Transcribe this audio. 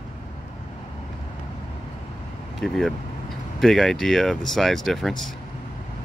Give you a big idea of the size difference.